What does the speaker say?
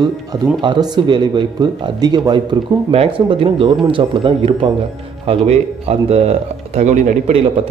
அதுவும் அரசு வேலைவாய்ப்பு அதிக வாய்ப்பு இருக்கும். மேக்ஸிமம் பார்த்தீங்கன்னா கவர்மெண்ட் ஜாப்பில் தான் இருப்பாங்க. ஆகவே அந்த தகவலின் அடிப்படையில்.